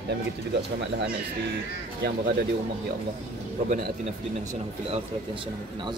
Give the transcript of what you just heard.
Dan begitu juga selamatlah anak isteri yang berada di rumah, ya Allah. Rabbana atina fid dunya hasanah wa fil akhirati hasanah wa qina.